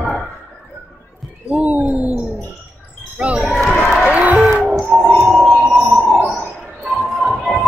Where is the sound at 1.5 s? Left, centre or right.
Right.